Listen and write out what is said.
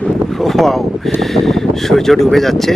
Wow, সূর্য ডুবে যাচ্ছে।